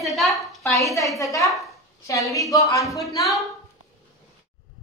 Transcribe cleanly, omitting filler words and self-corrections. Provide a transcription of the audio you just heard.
का? पायी जायचं का? Shall we go on foot now?